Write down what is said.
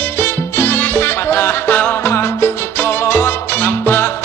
Padahal mah kolot nambah.